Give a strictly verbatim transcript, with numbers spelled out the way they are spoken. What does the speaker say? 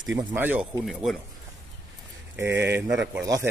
Mayo o junio, bueno, eh, no recuerdo, hace